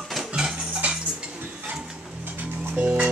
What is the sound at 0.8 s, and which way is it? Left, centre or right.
Cutlery, right.